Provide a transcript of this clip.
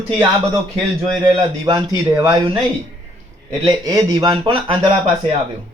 થી આ બધો ખેલ જોઈ રહેલા દીવાનથી રહેવાયું નહીં, એટલે એ દીવાન પણ આંધળા પાસે આવ્યો.